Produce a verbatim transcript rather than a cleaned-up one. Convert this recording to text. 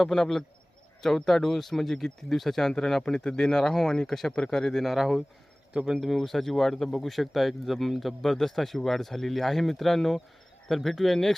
आपण आपला चौथा डोस म्हणजे किती दिवसाच्या अंतराने आपण इथं देणार आहोत आणि कशा प्रकारे देणार आहोत, तोपर्यंत तुम्ही ऊसाची वाढ तर बघू शकता, एक जब जबरदस्त अशी वाढ झालेली आहे मित्रांनो. तर भेटूया नेक्स्ट.